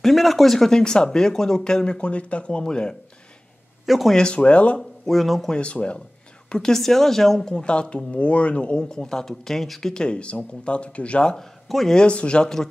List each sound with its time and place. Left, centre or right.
0.0 s speech: centre
3.8 s speech: centre
4.1 s speech: centre
4.7 s speech: centre
5.5 s speech: left
6.5 s speech: centre
8.8 s speech: centre
11.3 s a man's voice: centre
12.0 s speech: left